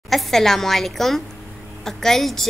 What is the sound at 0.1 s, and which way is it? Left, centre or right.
A woman's voice, centre.